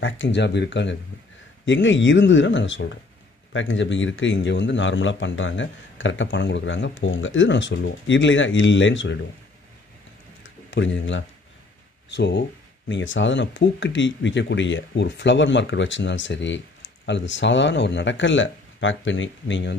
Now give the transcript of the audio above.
Packing job இருக்கான்னு கேட்குறீங்க. எங்கே இருந்ததுன்னா நாங்கள் சொல்கிறோம். பேக்கிங் ஜாப் இருக்குது, இங்கே வந்து நார்மலாக பண்ணுறாங்க, கரெக்டாக பணம் கொடுக்குறாங்க, போங்க, இது நாங்கள் சொல்லுவோம். இல்லைன்னா இல்லைன்னு சொல்லிவிடுவோம். புரிஞ்சுதுங்களா? ஸோ நீங்கள் சாதாரண பூக்கட்டி விற்கக்கூடிய ஒரு ஃப்ளவர் மார்க்கெட் வச்சுருந்தாலும் சரி, அல்லது சாதாரண ஒரு நடக்கல்ல பேக் பண்ணி நீங்கள் வந்து.